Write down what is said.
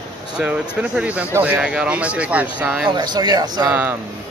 So it's been a pretty eventful day. I got all my figures signed. Okay, so yeah.